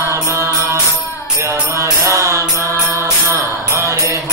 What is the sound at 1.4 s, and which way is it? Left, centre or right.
Mantra, right.